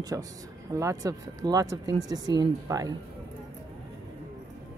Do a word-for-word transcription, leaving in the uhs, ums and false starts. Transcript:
Muchos. Lots of lots of things to see and buy.